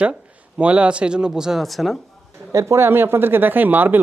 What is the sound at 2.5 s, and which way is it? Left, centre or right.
Speech, right.